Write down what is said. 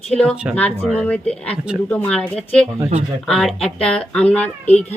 ছিল নার্সিংহোমেতে, এক দুটো মারা গেছে, আর একটা আপনার এইখানে।